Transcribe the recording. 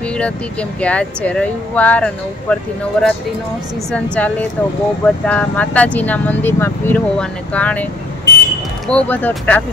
ભીડ હતી, કેમ કે આજ છે રવિવાર અને ઉપરથી નવરાત્રિનો સિઝન ચાલે, તો બહુ બધા માતાજીના મંદિરમાં ભીડ હોવાને કારણે બહુ બધો ટ્રાફિક.